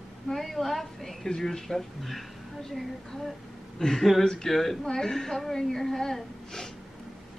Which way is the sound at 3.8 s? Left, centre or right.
Centre.